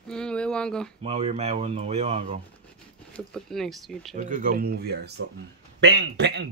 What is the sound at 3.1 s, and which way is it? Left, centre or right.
Speech, centre.